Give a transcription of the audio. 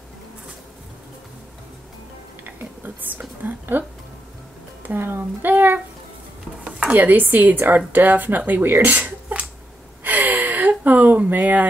Alright, let's put that up. That on there. Yeah, these seeds are definitely weird. Oh man.